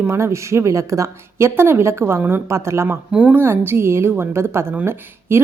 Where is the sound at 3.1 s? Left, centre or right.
Centre.